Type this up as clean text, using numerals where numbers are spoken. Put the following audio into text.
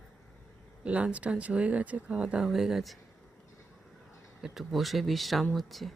Lunch টাঞ্চ হয়ে গেছে, খাওয়া দাওয়া হয়ে গেছে, একটু বসে বিশ্রাম হচ্ছে।